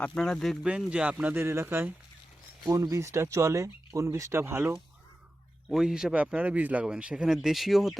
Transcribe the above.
আপনারা দেখবেন যে আপনাদের এলাকায় কোন বীজটা চলে, কোন বীজটা ভালো, ওই হিসাবে আপনারা বীজ লাগাবেন। সেখানে দেশীয় হতে